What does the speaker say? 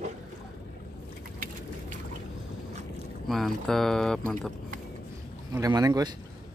Mantap, mantap. Mulai mana, Gus?